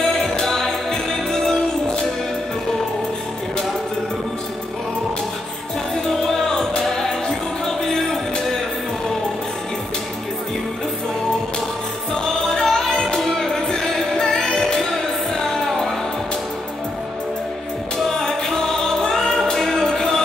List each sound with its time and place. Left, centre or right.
0.4 s music: centre
6.2 s music: centre
12.1 s music: centre
17.9 s music: centre